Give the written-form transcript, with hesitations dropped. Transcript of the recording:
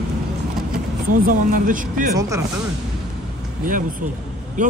Son zamanlarda çıktı ya. Sol taraf değil mi? Ya bu sol. Yok.